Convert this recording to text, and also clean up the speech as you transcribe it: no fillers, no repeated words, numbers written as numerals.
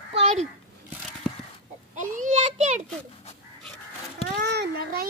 பாடு எல்லாத்தையும் எடுத்துடு. நிறைய.